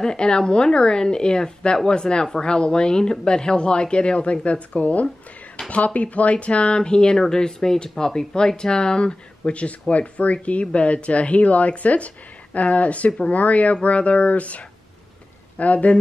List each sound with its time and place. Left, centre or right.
0.0 s a woman's voice: centre
5.6 s a woman's voice: centre
5.9 s speech: left